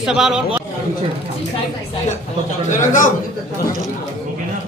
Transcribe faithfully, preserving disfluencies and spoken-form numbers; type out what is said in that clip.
सवाल और।